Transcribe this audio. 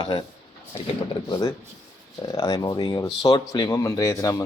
அடிக்கப்பட்டிருக்கிறது. அதே மாதிரி இங்கே ஒரு ஷார்ட் ஃபிலிமும் இன்றைய தினம்.